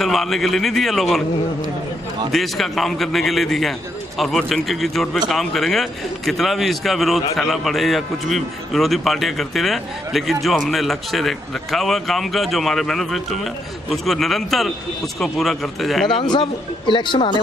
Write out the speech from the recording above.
मारने के लिए नहीं दिए लोगों ने, देश का काम करने के लिए दिए हैं और वो डंके की चोट पे काम करेंगे। कितना भी इसका विरोध सहना पड़े या कुछ भी विरोधी पार्टियां करती रहे, लेकिन जो हमने लक्ष्य रखा हुआ है काम का, जो हमारे मैनिफेस्टो में, उसको निरंतर उसको पूरा करते जाएंगे। मैदान साहब, इलेक्शन आने।